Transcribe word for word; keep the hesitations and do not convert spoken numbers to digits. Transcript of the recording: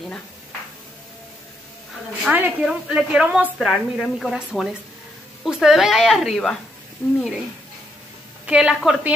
Ay, le quiero, le quiero mostrar, miren mis corazones. Ustedes ven ahí arriba, miren, que las cortinas.